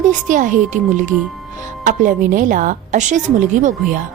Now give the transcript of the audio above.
दिसते आहे ती मुलगी. आपल्या विनयला अशीच मुलगी बघूया.